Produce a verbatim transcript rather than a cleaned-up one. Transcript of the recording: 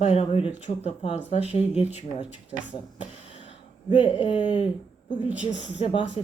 Bayram öyle çok da fazla şey geçmiyor açıkçası. Ve e, bugün için size bahsettiğim.